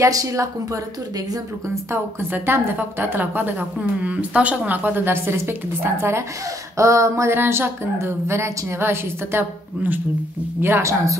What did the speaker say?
Chiar și la cumpărături, de exemplu, când stăteam de fapt câteodată la coadă, că acum stau și acum la coadă, dar se respectă distanțarea, mă deranja când venea cineva și stătea, nu știu, era așa în